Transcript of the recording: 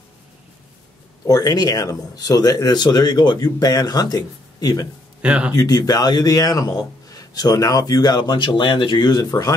Or any animal. So there you go. If you ban hunting, even, you devalue the animal. So now if you got a bunch of land that you're using for hunting,